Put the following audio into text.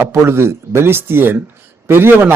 அப்பொழுது பெலிஸ்தியன் பெரியவன்.